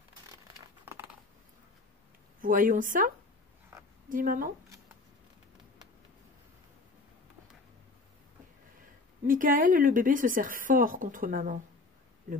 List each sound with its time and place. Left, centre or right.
2.4 s speech: right
4.1 s speech: right
9.3 s speech: right